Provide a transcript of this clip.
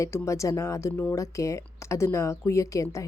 ತುಂಬ ಜನ ಅದನ್ನ ನೋಡೋಕ್ಕೆ, ಅದನ್ನು ಕುಯ್ಯೋಕ್ಕೆ ಅಂತ.